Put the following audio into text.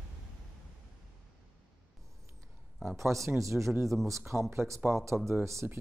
Pricing is usually the most complex part of the CP.